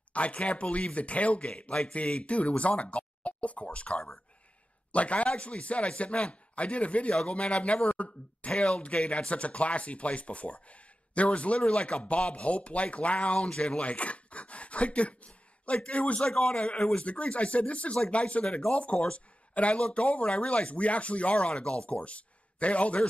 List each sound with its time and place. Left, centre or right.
0.1 s speech: left